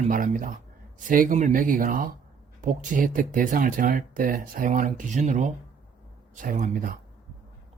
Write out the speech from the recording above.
말합니다. 세금을 매기거나 복지 혜택 대상을 정할 때 사용하는 기준으로 사용합니다.